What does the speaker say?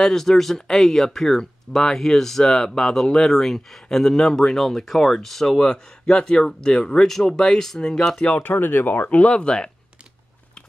That is, there's an A up here by his by the lettering and the numbering on the cards. So got the original base and then got the alternative art. Love that.